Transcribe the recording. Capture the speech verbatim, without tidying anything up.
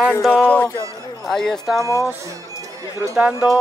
Ahí estamos disfrutando.